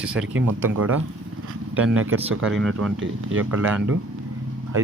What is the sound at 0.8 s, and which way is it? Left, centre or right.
Speech, right.